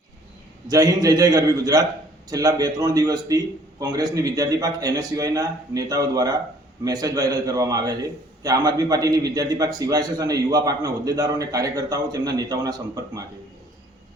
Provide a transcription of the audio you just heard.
જય હિન્દ, જય જય ગરવી ગુજરાત. છેલ્લા 2-3 દિવસથી કોંગ્રેસની વિદ્યાર્થી પાંખ એનએસયુઆઈના નેતાઓ દ્વારા મેસેજ વાયરલ કરવામાં આવ્યા છે કે આમ આદમી પાર્ટીની વિદ્યાર્થી પાંખ સીવાયએસએસ અને યુવા પાંખના હોદ્દેદારો અને કાર્યકર્તાઓ તેમના નેતાઓના સંપર્કમાં છે.